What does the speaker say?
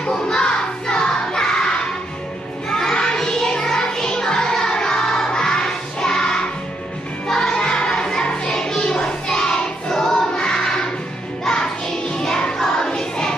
Mocno tak, nami jest łatwiej kolorować świat. To dla was zawsze miłość w sercu mam. Babcie i dziadkowie.